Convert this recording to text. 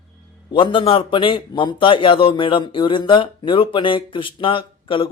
ವಂದನಾರ್ಪಣೆ Mamata Yadav madam ಇವರಿಂದ, ನಿರೂಪಣೆ ಕೃಷ್ಣ.